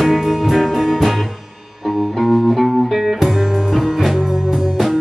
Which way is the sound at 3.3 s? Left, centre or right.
Centre.